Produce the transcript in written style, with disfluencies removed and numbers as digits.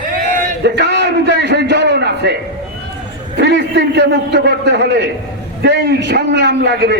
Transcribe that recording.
যে কার ভিতরে সেই জ্বলন আছে। ফিলিস্তিনকে মুক্ত করতে হলে যেই সংগ্রাম লাগবে।